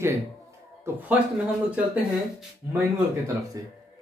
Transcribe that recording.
है, तो फर्स्ट में हम लोग चलते हैं मैनुअल के तरफ से।